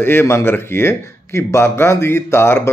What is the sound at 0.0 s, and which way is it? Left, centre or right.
A man's voice, left.